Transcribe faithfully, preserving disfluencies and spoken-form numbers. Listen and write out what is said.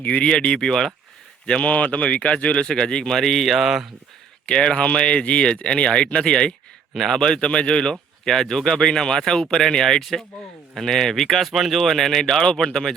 Urea ડીપીવાળા, જેમાં તમે વિકાસ જોઈ લો છો કે હજી મારી આ કેળ સામે જે એની હાઇટ નથી આવી. અને આ બાજુ તમે જોઈ લો કે આ જોગાભાઈના માથા ઉપર એની હાઇટ છે અને વિકાસ પણ જુઓ અને એની ડાળો પણ તમે.